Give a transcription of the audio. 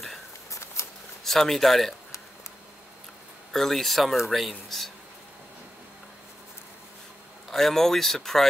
Samidare, early summer rains. I am always surprised.